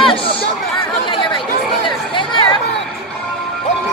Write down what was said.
Oh, yeah, you're right. You stay there. Stay there.